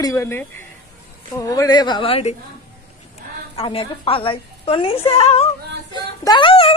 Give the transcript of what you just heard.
মানে ওরে বাবা রে, আমি আগে পালাই। তো নিচে দাঁড়াও।